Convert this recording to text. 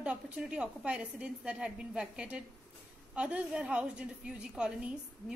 Opportunity to occupy residences that had been vacated. Others were housed in refugee colonies. New